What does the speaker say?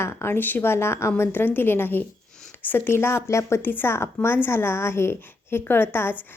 आणि शिवाला आमंत्रण दिले नाही. सतीला आपल्या पतीचा अपमान झाला आहे हे कळताच.